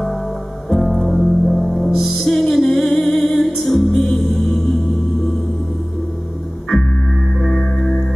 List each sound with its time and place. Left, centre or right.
0.7 s music: centre
6.7 s music: centre